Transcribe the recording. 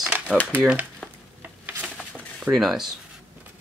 Up here. Pretty nice.